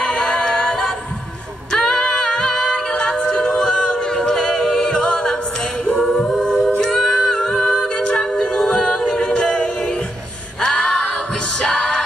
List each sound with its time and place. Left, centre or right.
0.0 s music: centre
2.9 s a capella: left
5.9 s a capella: left
6.8 s female singing: centre
7.9 s a capella: left
8.2 s a capella: centre
10.6 s music: centre